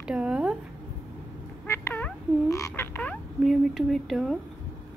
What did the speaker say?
बेटा, मेरा मिट्टू बेटा।